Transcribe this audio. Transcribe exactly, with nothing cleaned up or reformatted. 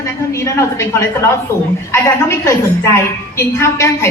นั้นเท่านี้แล้วเราจะเป็นคอเลสเตอรอลสูง อาจารย์ก็ไม่เคยสนใจกินข้าวแกล้มไข่